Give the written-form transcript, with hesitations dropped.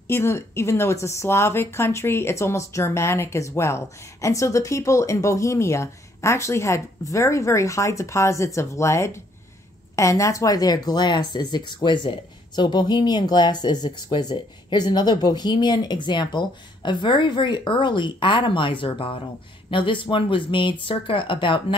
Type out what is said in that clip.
Even though it's a Slavic country, it's almost Germanic as well. And so the people in Bohemia actually had very, very high deposits of lead, and that's why their glass is exquisite. So Bohemian glass is exquisite. Here's another Bohemian example, a very, very early atomizer bottle. Now this one was made circa about